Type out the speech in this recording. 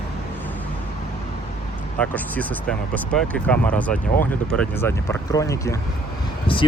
Також всі системи безпеки, камера заднього огляду, передні, задні парктроніки. Всі.